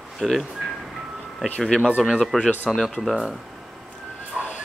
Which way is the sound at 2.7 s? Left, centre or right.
Centre.